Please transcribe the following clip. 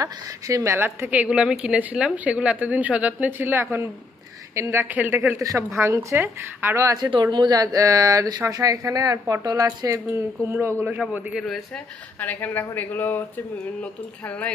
সেই মেলার থেকে এগুলো আমি কিনেছিলাম, সেগুলো এতদিন সযত্নে ছিল, এখন এনরা খেলতে খেলতে সব ভাঙছে। আরও আছে তরমুজ আর শশা এখানে, আর পটল আছে, কুমড়ো, ওগুলো সব ওদিকে রয়েছে। আর এখানে দেখো এগুলো হচ্ছে নতুন খেলনা।